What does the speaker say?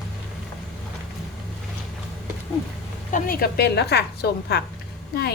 ส่ำนี้ก็เป็นแล้วค่ะ ส้มผักง่าย